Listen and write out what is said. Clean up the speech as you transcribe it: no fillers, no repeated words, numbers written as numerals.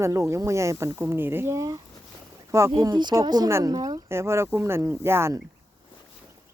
นั้นลูกยังบ่ใหญ่ปานกลุ่มนี้เด้ Ja. เพราะกลุ่ม De skal เพราะกลุ่มนั้น også have mad. เออเพราะว่ากลุ่มนั้นย่าน